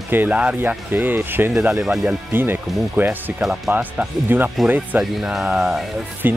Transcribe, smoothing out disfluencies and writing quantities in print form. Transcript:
Che l'aria che scende dalle valli alpine comunque essica la pasta, di una purezza e di una finezza.